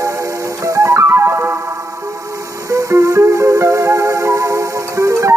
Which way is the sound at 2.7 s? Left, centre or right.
Right.